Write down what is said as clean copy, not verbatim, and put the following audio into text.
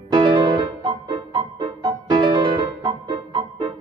(no speech)